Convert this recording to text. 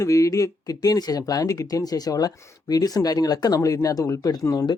Video കിട്ടിയതിന് ശേഷം, plant കിട്ടിയതിന് ശേഷമുള്ള വീഡിയോസും കാര്യങ്ങളൊക്കെ നമ്മൾ ഇതിനകത്ത് ഉൾപ്പെടുത്തുന്നുണ്ട്.